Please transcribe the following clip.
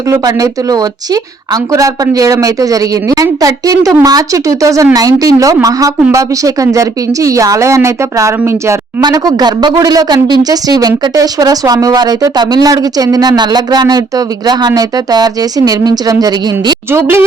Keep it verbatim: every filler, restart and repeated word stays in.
పండితులు వచ్చి అంకురార్పణ చేయడం అయితే జరిగింది. And thirteenth March two thousand nineteen లో మహాకుంభాభిషేకం జరిపించి ఈ ఆలయాన్ని అయితే ప్రారంభించారు. మనకు గర్భగుడిలో కనిపించే శ్రీ వెంకటేశ్వర స్వామి వారైతే తమిళనాడుకు చెందిన నల్ల గ్రానైట్ తో విగ్రహాన్ని అయితే తయారు చేసి నిర్మించడం జరిగింది. జూబ్లీ.